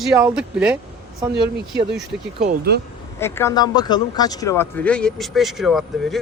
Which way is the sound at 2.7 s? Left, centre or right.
Right.